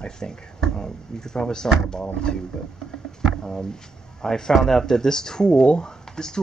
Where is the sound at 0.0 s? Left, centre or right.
Centre.